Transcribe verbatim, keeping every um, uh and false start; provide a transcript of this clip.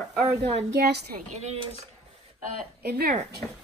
Argon gas tank, and it is uh, inert.